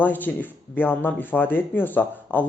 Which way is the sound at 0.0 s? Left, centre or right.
Left.